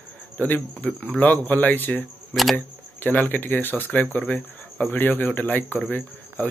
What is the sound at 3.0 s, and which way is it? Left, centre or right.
A man's voice, left.